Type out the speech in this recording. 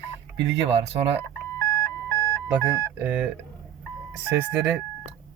Bilgi var. Sonra bakın sesleri.